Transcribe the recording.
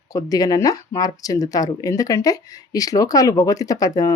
కొద్దిగానన్నా మార్పు చెందుతారు. ఎందుకంటే ఈ శ్లోకాలు భగవద్గీత.